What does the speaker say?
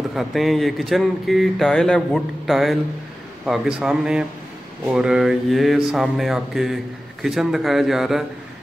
दिखाते हैं, ये किचन की टाइल है, वुड टाइल आपके सामने है और ये सामने आपके किचन दिखाया जा रहा है।